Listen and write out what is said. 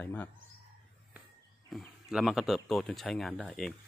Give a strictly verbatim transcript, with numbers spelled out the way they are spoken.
มาก แล้วมันก็เติบโตจนใช้งานได้เอง